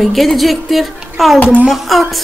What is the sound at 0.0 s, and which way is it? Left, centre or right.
A man's voice, centre.